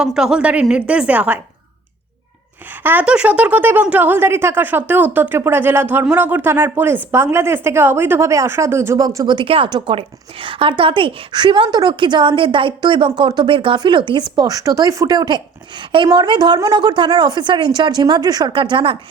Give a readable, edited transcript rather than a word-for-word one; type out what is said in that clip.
টহলদারির নির্দেশ দেওয়া হয়। এত সতর্কতা এবং টহলদারি থাকা সত্ত্বেও উত্তর ত্রিপুরা জেলা ধর্মনগর থানার পুলিশ বাংলাদেশ থেকে অবৈধভাবে আসা দুই যুবক যুবতীকে আটক করে। আর তাতেই সীমান্তরক্ষী জওয়ানদের দায়িত্ব এবং কর্তব্যের গাফিলতি স্পষ্টতই ফুটে ওঠে। এই মর্মে ধর্মনগর থানার officer in charge Himadri সরকার জানান।